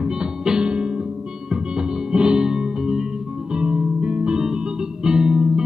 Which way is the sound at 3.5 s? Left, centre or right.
Right.